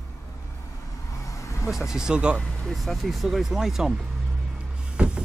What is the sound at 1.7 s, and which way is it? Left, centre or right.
Speech, centre.